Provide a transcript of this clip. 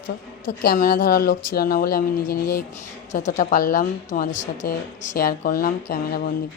তো ক্যামেরা ধরার লোক ছিল না বলে আমি নিজে নিজেই যতটা পারলাম তোমাদের সাথে শেয়ার করলাম, ক্যামেরা বন্দি।